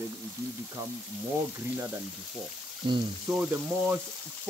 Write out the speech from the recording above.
Then it will become more greener than before. So the moss.